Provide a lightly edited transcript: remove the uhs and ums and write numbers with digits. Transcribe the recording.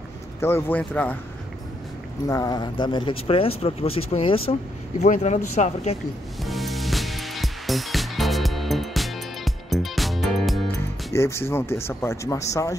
Então eu vou entrar na da American Express, para que vocês conheçam, e vou entrar na do Safra, que é aqui. E aí vocês vão ter essa parte de massagem.